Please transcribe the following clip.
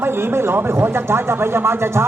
ไม่หลีไม่หลอไม่ขอชักช้าจะไปจะมาจะช้า